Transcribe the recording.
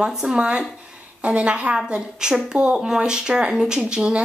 Once a month. And then I have the Triple Moisture Neutrogena.